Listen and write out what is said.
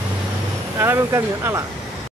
Ahora ve un camión, hala.